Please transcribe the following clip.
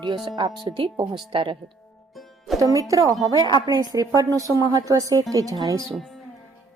Video આપ સુધી પહોંચતા રહે. તો મિત્રો, હવે આપણે શ્રીફળનું શું મહત્વ છે તે જાણીશું.